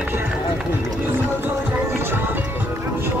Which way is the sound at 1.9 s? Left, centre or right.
Right.